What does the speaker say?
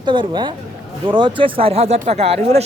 পারবো। হ্যাঁ, জোড়া হচ্ছে 4000 টাকা। আর এগুলো।